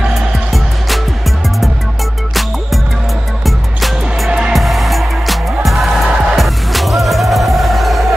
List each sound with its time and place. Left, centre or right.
0.5 s music: centre
3.4 s music: centre
4.3 s music: centre
4.6 s music: centre